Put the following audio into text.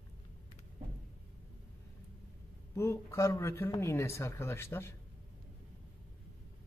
Bu karbüratörün iğnesi arkadaşlar.